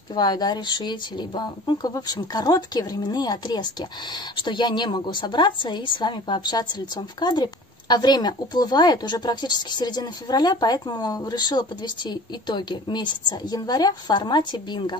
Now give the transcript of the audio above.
Успеваю, да, решить, либо, ну, в общем, короткие временные отрезки, что я не могу собраться и с вами пообщаться лицом в кадре. А время уплывает, уже практически середина февраля, поэтому решила подвести итоги месяца января в формате бинго.